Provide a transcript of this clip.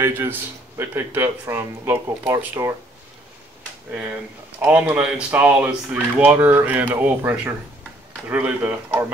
Gauges they picked up from local parts store. And all I'm going to install is the water and the oil pressure. Is really our